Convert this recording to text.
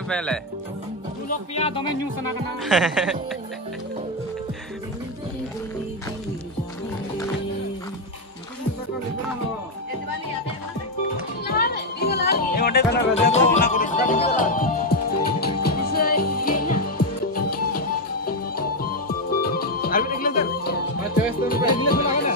ᱯᱮᱞᱮ᱾ ᱧᱩ ᱯᱮᱭᱟ, ᱫᱚᱢᱮ ᱧᱩ ᱥᱟᱱᱟ ᱠᱟᱱᱟ᱾ ᱚᱸᱰᱮ ᱚᱱᱟ ᱠᱚᱨᱮ᱾